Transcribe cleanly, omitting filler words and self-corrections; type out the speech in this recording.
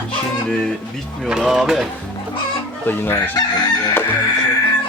Şimdi bitmiyor abi. Bu da yine aynı şekilde.